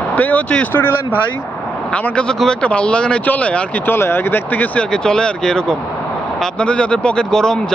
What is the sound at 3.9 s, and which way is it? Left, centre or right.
Speech, left.